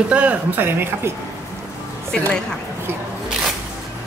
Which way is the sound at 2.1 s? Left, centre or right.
Centre.